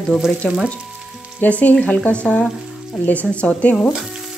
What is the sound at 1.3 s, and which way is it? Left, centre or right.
Speech, left.